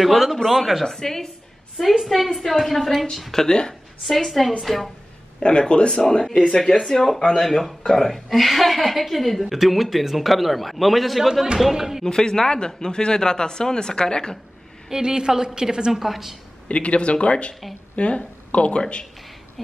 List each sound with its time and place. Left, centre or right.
0.0 s a woman's voice: centre
0.8 s speech: centre
1.8 s a woman's voice: centre
3.4 s speech: centre
4.2 s a woman's voice: centre
5.4 s speech: left
5.9 s a woman's voice: centre
12.0 s speech: centre
14.9 s a woman's voice: centre
16.6 s speech: left